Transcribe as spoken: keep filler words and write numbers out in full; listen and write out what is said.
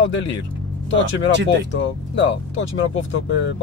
Delir. Tot Da, ce mi-era poftă, da, tot ce mi-era poftă pe.